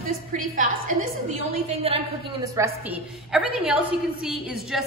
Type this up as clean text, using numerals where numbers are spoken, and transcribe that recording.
This pretty fast, and this is the only thing that I'm cooking in this recipe. Everything else you can see is just